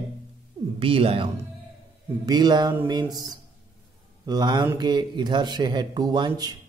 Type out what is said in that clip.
B lion. B lion means lion के इधर से है 2 बंच।